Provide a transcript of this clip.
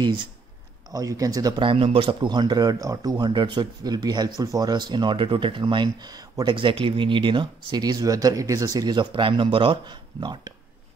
Or you can say the prime numbers up to 100 or 200. So it will be helpful for us in order to determine what exactly we need in a series, whether it is a series of prime number or not.